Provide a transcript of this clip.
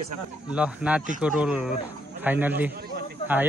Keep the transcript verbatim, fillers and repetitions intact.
ल नातिको role finally आयो।